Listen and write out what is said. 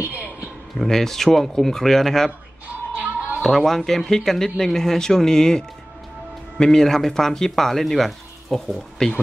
อยู่ในช่วงคลุมเครือนะครับ ระวังเกมพลิกกันนิดนึงนะฮะช่วงนี้ ไม่มีอะไรทำไปฟาร์มขี้ป่าเล่นดีกว่า โอ้โห ตีคน